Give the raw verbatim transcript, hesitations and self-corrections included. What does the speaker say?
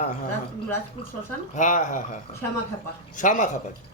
হ্যাঁ। রাজ- রাজপুর শ্মশান। হ্যাঁ হ্যাঁ হ্যাঁ। শ্যামা খ্যাপা। শ্যামা খাপা।